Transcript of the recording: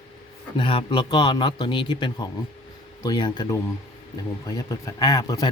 นะครับ แล้วก็น็อตตัวนี้ที่เป็นของ ตัวยางกระดุมเดี๋ยวผมขออนุญาตเปิดไฟเปิดไฟ